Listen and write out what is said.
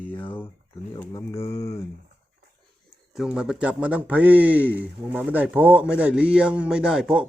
ยว ตัวนี้ออกน้ำเงิน ช่วงมาประจับมาทั้งเพ วงมาไม่ได้เพาะไม่ได้เลี้ยงไม่ได้เพาะ